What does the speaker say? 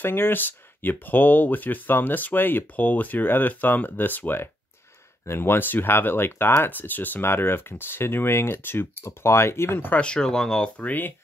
Fingers, you pull with your thumb this way, you pull with your other thumb this way. And then once you have it like that, it's just a matter of continuing to apply even pressure along all three.